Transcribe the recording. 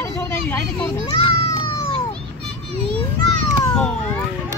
छोड़ दे, छोड़ दे।